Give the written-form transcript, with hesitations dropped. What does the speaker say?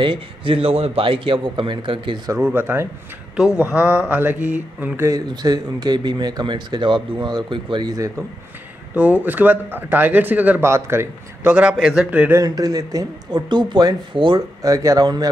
जिन लोगों ने बाई किया वो कमेंट करके ज़रूर बताएं। तो वहाँ हालांकि उनके भी मैं कमेंट्स के जवाब दूंगा अगर कोई क्वेरीज है तो। तो इसके बाद टारगेट्स की अगर बात करें तो अगर आप as a trader entry लेते हैं और 2.4 के अराउंड में।